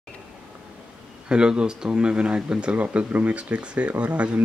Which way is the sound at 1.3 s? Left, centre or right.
Centre.